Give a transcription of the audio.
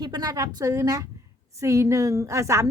ที่ป้านารับซื้อนะ41 3